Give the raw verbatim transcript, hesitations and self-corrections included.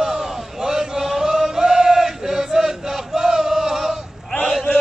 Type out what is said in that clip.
والمرامي تبث أخبارها.